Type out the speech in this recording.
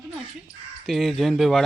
તે જૈનભાઈ વાળા.